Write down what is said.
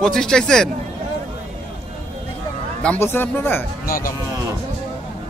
25 চাইছেন? দাম বলছেন আপনারা? না, দাম।